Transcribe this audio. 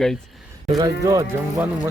Guys, તો guys, જો જમવાનું.